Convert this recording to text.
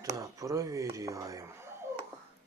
Так, проверяем.